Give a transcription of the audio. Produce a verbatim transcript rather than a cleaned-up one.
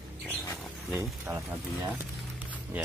Nah, ini salah satunya. Ya.